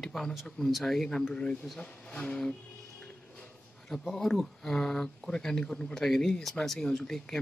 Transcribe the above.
Pound सक्नुहुन्छ है, राम्रो रहेको छ। र अब अरू कुराकानी गर्नुपर्दाखेरि यसमा चाहिँ हजुरले।